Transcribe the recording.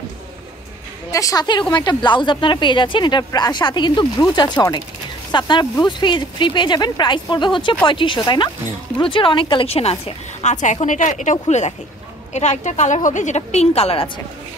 এটার সাথে এরকম একটা ব্লাউজ আপনারা পেয়ে যাচ্ছেন, এটার সাথে কিন্তু ব্রুচ আছে অনেক, তো আপনারা ব্রুচ ফ্রি পেয়ে যাবেন। প্রাইস পড়বে হচ্ছে 3500, তাই না? ব্রুচের অনেক কালেকশন আছে। আচ্ছা, এখন এটাও খুলে দেখাই। এটা একটা কালার হবে যেটা পিঙ্ক কালার আছে।